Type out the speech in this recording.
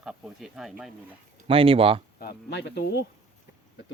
ครับผมเสียให้ไม่มีแล้ว ไม่นี่บ่ ครับไม่ประตู